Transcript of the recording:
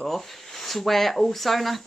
To wear also, and I